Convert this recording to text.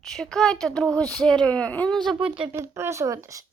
Чекайте другу серію і не забудьте підписуватись.